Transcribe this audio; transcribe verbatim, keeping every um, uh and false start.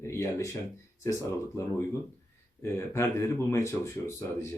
Yerleşen ses aralıklarına uygun e, perdeleri bulmaya çalışıyoruz sadece.